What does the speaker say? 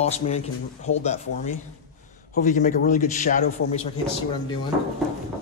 Boss man can hold that for me. Hopefully he can make a really good shadow for me so I can't see what I'm doing.